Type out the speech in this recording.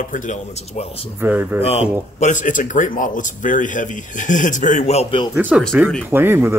Printed elements as well. So very, very cool. But it's a great model. It's very heavy. It's very well built. It's a big plane with